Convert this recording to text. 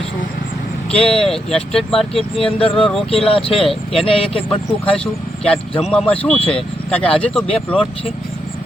કે એસ્ટેટ માર્કેટની અંદર રોકેલા છે એને એક એક બટકું ખાઈશું કે આ જમવામાં શું છે? કારણ કે આજે તો બે પ્લોટ છે.